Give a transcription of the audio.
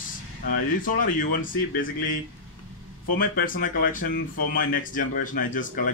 These all are UNC. Basically, for my personal collection, for my next generation, I just collect.